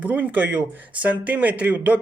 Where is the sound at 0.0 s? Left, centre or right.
Right.